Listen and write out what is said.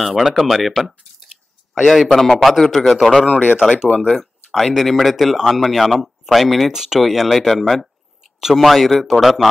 வணக்கம் மாரியப்பன் ஐயா. இப்போ நம்ம பார்த்துக்கிட்டு இருக்க தொடரினுடைய தலைப்பு வந்து 5 நிமிடத்தில் ஆன்ம ஞானம், 5 minutes to enlightenment, சும்மா இரு தொடர்.